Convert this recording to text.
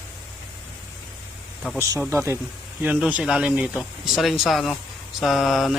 Tapos sunod natin, yun doon sa ilalim nito. Isa rin sa ano, sa.